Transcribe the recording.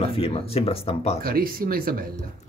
La firma, sembra stampata. Carissima Isabella.